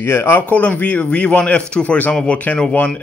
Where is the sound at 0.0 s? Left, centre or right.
Left.